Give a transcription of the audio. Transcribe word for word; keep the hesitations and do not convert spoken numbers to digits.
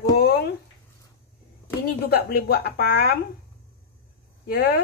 Jagung. Ini juga boleh buat apam. Ya.